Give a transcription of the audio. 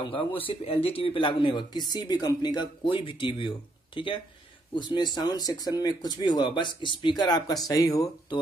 वो सिर्फ LG TV पे लागू नहीं होगा, किसी भी कंपनी का कोई भी टीवी हो, ठीक है, उसमें साउंड सेक्शन में कुछ भी हुआ, बस स्पीकर आपका सही हो तो।